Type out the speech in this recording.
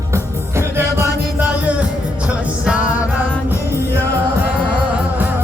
그대만이 나의 첫사랑이야.